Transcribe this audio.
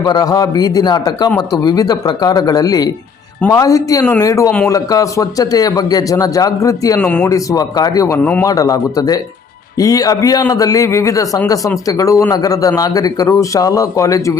ಬರಹ, ಬೀದಿ ನಾಟಕ ಮತ್ತು ವಿವಿಧ ಪ್ರಕಾರಗಳಲ್ಲಿ ಮಾಹಿತಿಯನ್ನು ನೀಡುವ ಮೂಲಕ ಸ್ವಚ್ಛತೆಯ ಬಗ್ಗೆ ಜನಜಾಗೃತಿಯನ್ನು ಮೂಡಿಸುವ ಕಾರ್ಯವನ್ನು ಮಾಡಲಾಗುತ್ತದೆ. ಈ ಅಭಿಯಾನದಲ್ಲಿ ವಿವಿಧ ಸಂಘ ಸಂಸ್ಥೆಗಳು, ನಗರದ ನಾಗರಿಕರು, ಶಾಲಾ ಕಾಲೇಜು.